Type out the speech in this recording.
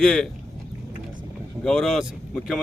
గౌరవ ముఖ్యమంత్రి.